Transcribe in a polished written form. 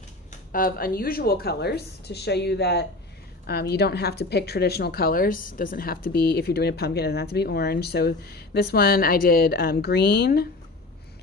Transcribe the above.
Of unusual colors to show you that you don't have to pick traditional colors. It doesn't have to be, if you're doing a pumpkin, it doesn't have to be orange. So this one I did green.